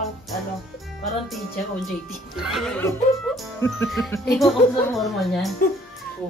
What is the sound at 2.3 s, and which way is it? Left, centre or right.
Speech, centre.